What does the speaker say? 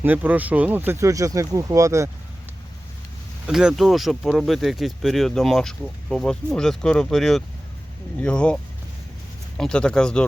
Не про що. Ну, це цього часнику хватить для того, щоб поробити якийсь період домашню ковбасу. Ну, вже скоро період його. Ну, це така здорова.